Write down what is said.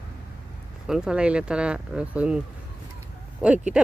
Phone ফালাইলে তারা কইমু। ওই কিতা।